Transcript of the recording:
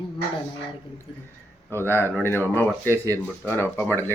ನೋಡೋಣ ಯಾರು ಗೆಲ್ತೀರಿ. ಹೌದಾ? ನೋಡಿ, ನಮ್ಮಮ್ಮ ಹೊಟ್ಟೆ ಹಸಿ ಅಂದ್ಬಿಟ್ಟು ನಮ್ಮಪ್ಪ ಮಾಡೋದು.